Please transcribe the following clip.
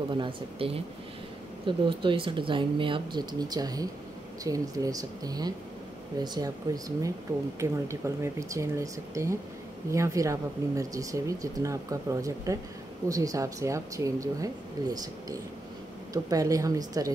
बना सकते हैं। तो दोस्तों इस डिज़ाइन में आप जितनी चाहे चेन ले सकते हैं। वैसे आपको इसमें 2 के मल्टीपल में भी चेन ले सकते हैं या फिर आप अपनी मर्ज़ी से भी जितना आपका प्रोजेक्ट है उस हिसाब से आप चेन जो है ले सकते हैं। तो पहले हम इस तरह।